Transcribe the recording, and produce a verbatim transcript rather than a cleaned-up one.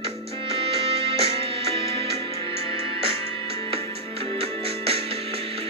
(no speech)